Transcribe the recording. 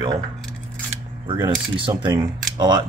We're going to see something a lot